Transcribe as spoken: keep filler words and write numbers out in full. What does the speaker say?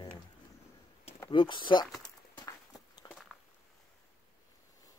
Ruksa.